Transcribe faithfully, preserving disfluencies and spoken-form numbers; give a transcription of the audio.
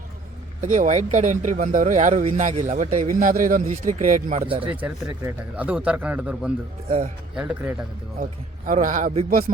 ಹಾಗೆ wild card entry ಬಂದವರು ಯಾರು ವಿನ್ ಆಗಿಲ್ಲ, ಬಟ್ ವಿನ್ ಆದರೆ ಇದೊಂದು ಹಿಸ್ಟ್ರಿ ಕ್ರಿಯೇಟ್ ಮಾಡ್ತಾರೆ. ಹಿಸ್ಟ್ರಿ, ಚರಿತ್ರೆ ಕ್ರಿಯೇಟ್ ಆಗುತ್ತೆ. ಅದು ಉತ್ತರ ಕನ್ನಡದವ್ರು ಬಂದು ಎರಡು ಕ್ರಿಯೇಟ್ ಆಗುತ್ತೆ ಇವಾಗ. ಓಕೆ, ಅವರು ಬಿಗ್ ಬಾಸ್.